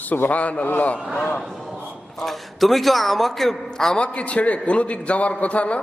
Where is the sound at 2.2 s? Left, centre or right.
Centre.